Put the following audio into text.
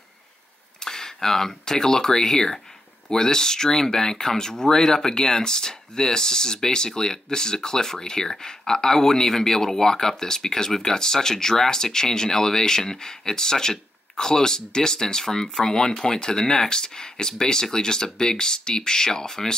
Take a look right here, where this stream bank comes right up against this. This is basically a cliff right here. I wouldn't even be able to walk up this because we've got such a drastic change in elevation. It's such a close distance from one point to the next. It's basically just a big steep shelf. I mean,